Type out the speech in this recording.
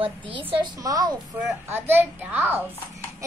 But these are small for other dolls.